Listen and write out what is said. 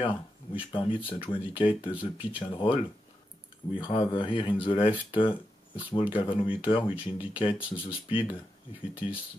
Which permits to indicate the pitch and roll. We have here in the left a small galvanometer which indicates the speed if it is